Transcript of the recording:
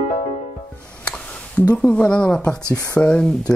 Donc nous voilà dans la partie fun de